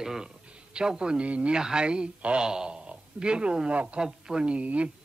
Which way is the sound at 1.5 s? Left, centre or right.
Centre.